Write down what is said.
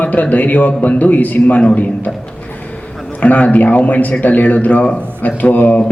ಮಾತ್ರ ಧೈರ್ಯವಾಗಿ ಬಂದು ಈ ಸಿನಿಮಾ ನೋಡಿ ಅಂತ. ಅಣ್ಣ, ಅದು ಯಾವ ಮೈಂಡ್ಸೆಟ್ಟಲ್ಲಿ ಹೇಳಿದ್ರೋ ಅಥವಾ.